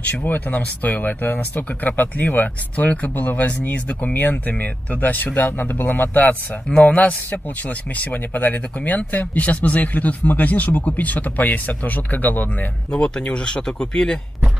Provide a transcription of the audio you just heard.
Чего это нам стоило? Это настолько кропотливо, столько было возни с документами, туда-сюда надо было мотаться. Но у нас все получилось, мы сегодня подали документы. И сейчас мы заехали тут в магазин, чтобы купить что-то поесть, а то жутко голодные. Ну вот они уже что-то купили.